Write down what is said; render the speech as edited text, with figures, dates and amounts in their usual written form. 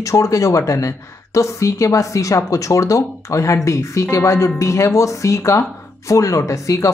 छोड़ के जो बटन है, तो सी के बाद सी शार्प को छोड़ दो और यहाँ डी, सी के बाद जो डी है वो सी का फुल नोट है, सी का।